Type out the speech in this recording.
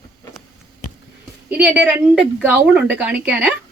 ഇനി എന്റെ രണ്ട് ഗൗൺ ഉണ്ട് കാണിക്കാൻ.